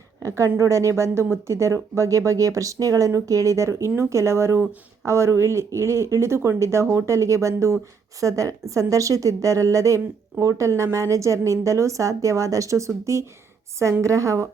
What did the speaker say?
ಕಂಡೊಡನೆ ಬಂದು ಮುತ್ತಿದರು. ಬಗೆಬಗೆಯ ಪ್ರಶ್ನೆಗಳನ್ನು ಕೇಳಿದರು. ಇನ್ನು ಕೆಲವರು ಅವರು ಇಳಿದುಕೊಂಡಿದ್ದ ಹೋಟೆಲಿಗೆ ಬಂದು ಸಂದರ್ಶಿಸುತ್ತಿದ್ದರಲ್ಲದೆ ಹೋಟೆಲಿನ ಮ್ಯಾನೇಜರ್ನಿಂದಲೂ ಸಾಧ್ಯವಾದಷ್ಟು ಸುದ್ದಿ ಸಂಗ್ರಹ.